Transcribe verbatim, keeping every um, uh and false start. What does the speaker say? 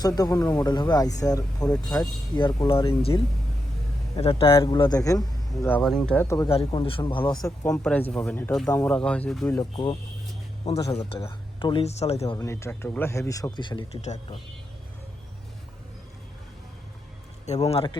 চোদ্দো পনেরো মডেল হবে, Eicher four eight five air cooler engine. এটা টায়ারগুলো দেখেন, রাবারিং টায়ার। তবে গাড়ির কন্ডিশন ভালো আছে, কম প্রাইসে পাবেন। এটার দামও রাখা হয়েছে দুই লক্ষ পঞ্চাশ হাজার টাকা। ট্রলি চালাইতে পারবেন এই ট্র্যাক্টরগুলো, হেভি শক্তিশালী একটি ট্র্যাক্টর। এবং আরেকটি।